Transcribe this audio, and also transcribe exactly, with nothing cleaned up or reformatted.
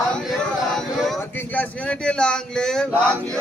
Working class unity long live.